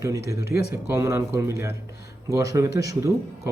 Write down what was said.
নিতে হতো, ঠিক আছে? কমন আনকমন মিলে। আর গসাগুর ক্ষেত্রে শুধু।